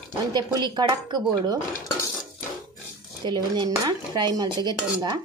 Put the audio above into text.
ಒಂತೆ ಪುಲಿ ಕಡಕ್ ಬೋಡು. ತುಲೆ ಒಂದೆನ್ನ ಫ್ರೈ ಮಲ್ತಿಗೆ ತೊಂಗ.